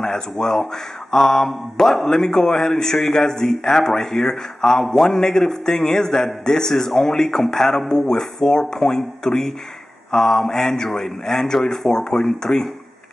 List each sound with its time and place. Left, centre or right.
0.0 s a man's voice: centre
8.1 s a man's voice: centre